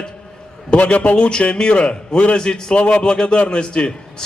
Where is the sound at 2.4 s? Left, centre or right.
Left.